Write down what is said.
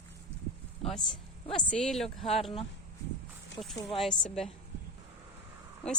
Ось Васильок гарно почуває себе. Ось.